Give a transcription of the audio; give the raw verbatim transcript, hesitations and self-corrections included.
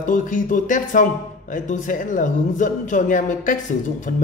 Tôi khi tôi test xong đấy, tôi sẽ là hướng dẫn cho anh em cái cách sử dụng phần mềm.